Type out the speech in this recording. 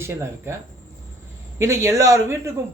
இருக்கேன். இன்றைக்கி எல்லார் வீட்டுக்கும்.